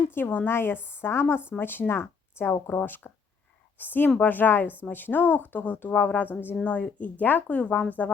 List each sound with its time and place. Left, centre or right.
0.1 s a woman's voice: left
1.5 s a woman's voice: left
1.9 s speech: left
2.6 s a woman's voice: left